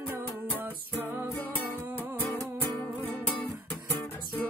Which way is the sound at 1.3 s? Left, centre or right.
Left.